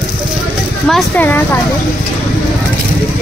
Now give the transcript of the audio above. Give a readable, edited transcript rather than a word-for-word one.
मस्त है ना काजल?